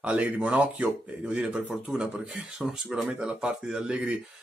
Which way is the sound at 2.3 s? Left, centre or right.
Centre.